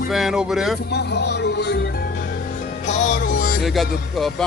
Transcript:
Fan over there. They got the.